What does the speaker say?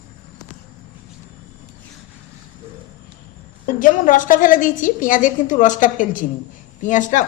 যেমন রসটা ফেলে দিয়েছি, পেঁয়াজের কিন্তু রসটা ফেলছি নি, পেঁয়াজটা।